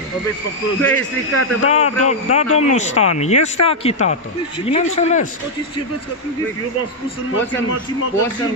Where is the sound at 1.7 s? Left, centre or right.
Centre.